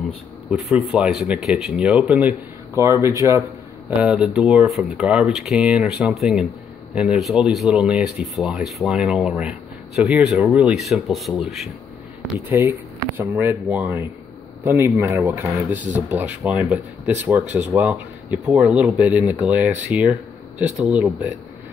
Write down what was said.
With fruit flies in the kitchen. You open the garbage up, the door from the garbage can or something, and there's all these little nasty flies flying all around. So here's a really simple solution. You take some red wine. Doesn't even matter what kind of, this is a blush wine, but this works as well. You pour a little bit in the glass here, just a little bit.